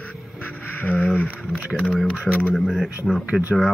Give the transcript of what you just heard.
I'm just getting away with filming at minute, no kids are out.